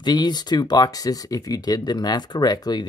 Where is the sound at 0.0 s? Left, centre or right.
Left.